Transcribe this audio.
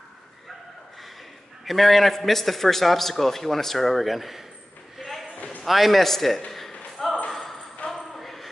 Hey, Marianne, I missed the first obstacle if you want to start over again. I missed it. Oh.